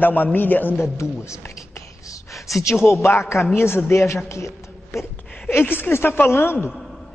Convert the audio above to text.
Uma milha, anda duas. Para que que é isso? Se te roubar a camisa, dê a jaqueta. É isso que ele está falando.